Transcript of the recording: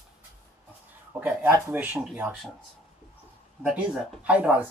Okay, activation reactions, that is hydrolysis.